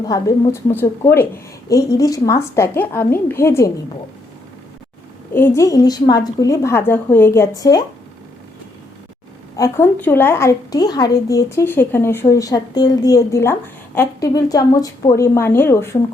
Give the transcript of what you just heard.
ভাবে মুচমুচে করে এই ইলিশ মাছটাকে আমি ভেজে নিব। এই যে ইলিশ মাছগুলি ভাজা হয়ে গেছে। এখন চুলায় আরেকটি হাঁড়ি দিয়েছি, সেখানে সরিষার তেল দিয়ে দিলাম। 1 টেবিল চামচ পরিমাণে রসুন।